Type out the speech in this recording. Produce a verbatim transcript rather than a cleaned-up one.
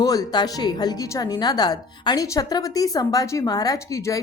ढोल, ताशे, हलगीच्या निनादात आणि छत्रपती संभाजी महाराज की जय.